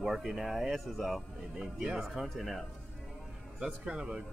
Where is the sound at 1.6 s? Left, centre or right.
Centre.